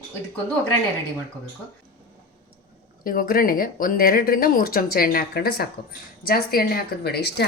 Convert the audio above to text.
ಇದಕ್ಕೊಂದು ಒಗ್ಗರಣೆ ರೆಡಿ ಮಾಡ್ಕೋಬೇಕು. ಈಗ ಒಗ್ಗರಣೆಗೆ 1-2ರಿಂದ 3 ಚಮಚ ಎಣ್ಣೆ ಹಾಕ್ಕೊಂಡ್ರೆ ಸಾಕು. ಜಾಸ್ತಿ ಎಣ್ಣೆ ಹಾಕೋದು ಬೇಡ, ಇಷ್ಟೇ.